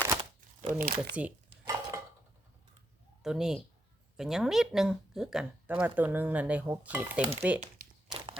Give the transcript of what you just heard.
ตัวนี้ก็สิ ตัวนี้ก็ยังนิดนึงคือกัน แต่ว่าตัวหนึ่งนั่นได้6 ขีดเต็มเป๊ะ